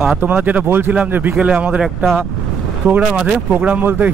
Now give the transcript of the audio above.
আর তোমাদের যেটা বলছিলাম যে বিকেলে আমাদের একটা প্রোগ্রাম আছে, প্রোগ্রাম বলতে।